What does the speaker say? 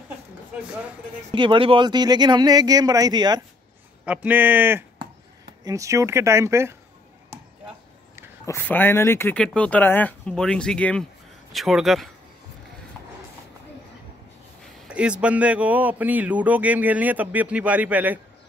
की बड़ी बॉल थी, लेकिन हमने एक गेम बनाई थी यार अपने इंस्टीट्यूट के टाइम पे। फाइनली क्रिकेट पे उतर आए हैं, बोरिंग सी गेम छोड़कर। इस बंदे को अपनी लूडो गेम खेलनी है, तब भी अपनी बारी पहले।